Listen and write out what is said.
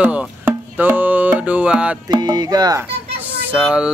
Tuh, 2, 3.